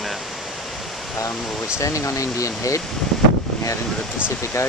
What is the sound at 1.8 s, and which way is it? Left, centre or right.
Speech, left.